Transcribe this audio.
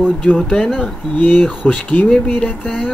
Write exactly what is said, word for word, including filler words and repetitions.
जो होता है ना, ये खुश्की में भी रहता है।